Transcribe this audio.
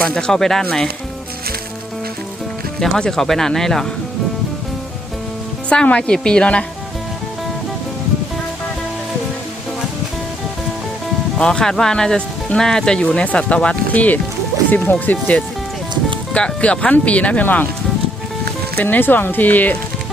ก่อนจะเข้าไปด้านใน เดี๋ยวเขาจะเข้าไปด้านในแล้ว สร้างมากี่ปีแล้วนะ อ๋อ คาดว่าน่าจะอยู่ในศตวรรษที่16 17ก็เกือบ1,000 ปีนะพี่น้อง เป็นในช่วงที่